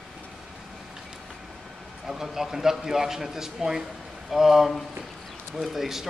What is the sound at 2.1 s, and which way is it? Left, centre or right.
A man's voice, centre.